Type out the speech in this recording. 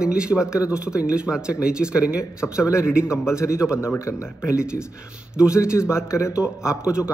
English की बात करें दोस्तों तो इंग्लिश में आज से एक नई चीज़ करेंगे। सबसे पहले रीडिंग कंपलसरी जो 15 मिनट करना है, पहली चीज़। दूसरी चीज़ बात करें तो आपको जो